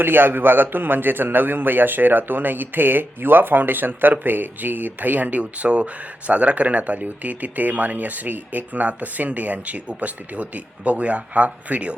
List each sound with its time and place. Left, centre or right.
0.0 s a man's voice: right